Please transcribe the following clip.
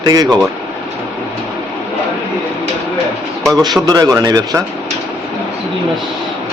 থেকে খবর? কয় বছর ধরে করেন এই ব্যবসা? 2 মাস।